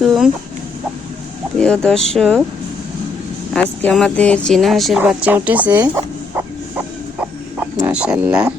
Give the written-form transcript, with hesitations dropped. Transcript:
প্রিয় দর্শক, আজকে আমাদের চীনা হাঁসের বাচ্চা উঠেছে, মাশাআল্লাহ।